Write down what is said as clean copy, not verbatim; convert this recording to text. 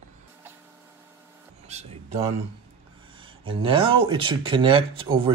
Say done. And now it should connect over